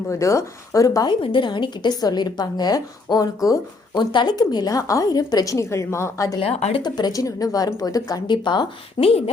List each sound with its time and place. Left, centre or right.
0.1 s speech: left
1.0 s a woman's voice: left
3.9 s a woman's voice: left
5.5 s speech: left
6.7 s speech: left
8.3 s speech: left